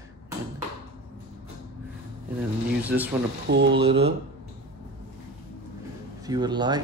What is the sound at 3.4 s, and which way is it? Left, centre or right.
Speech, right.